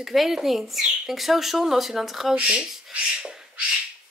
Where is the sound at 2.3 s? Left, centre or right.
Centre.